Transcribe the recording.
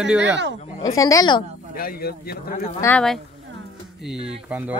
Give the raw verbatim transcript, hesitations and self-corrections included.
Ya. Encendelo. Ah, va. Y cuando...